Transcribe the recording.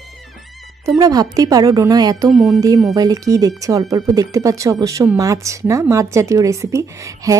তোমরা ভাবতেই পারো ডোনা এত মন দিয়ে মোবাইলে কি দেখছে। অল্প অল্প দেখতে পাচ্ছ অবশ্য মাছ না, মাছ জাতীয় রেসিপি। হ্যাঁ।